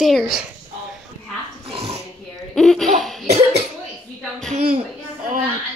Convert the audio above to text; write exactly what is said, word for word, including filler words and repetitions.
Stairs. All you have to take Medicare. You don't have a choice. You don't have a choice. You have to have that.